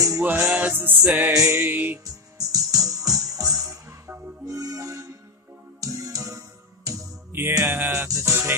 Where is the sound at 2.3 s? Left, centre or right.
Right.